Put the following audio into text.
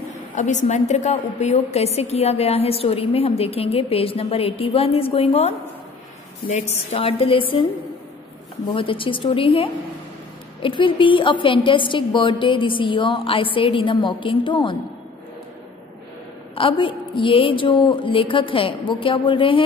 अब इस मंत्र का उपयोग कैसे किया गया है स्टोरी में हम देखेंगे। Page number 81 is going on. Let's start the lesson. बहुत अच्छी स्टोरी है। It will be a fantastic birthday this year, I said in a mocking tone. अब ये जो लेखक है वो क्या बोल रहे हैं?